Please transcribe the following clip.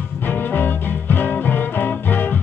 (no speech)